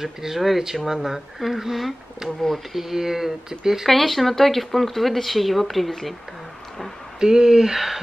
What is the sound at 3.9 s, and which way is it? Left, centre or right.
Speech, centre.